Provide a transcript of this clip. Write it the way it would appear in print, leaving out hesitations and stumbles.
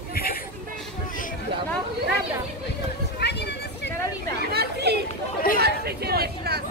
Dobra. Karolina.